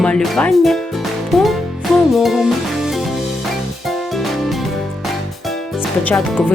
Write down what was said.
Малювання по вологому. Спочатку.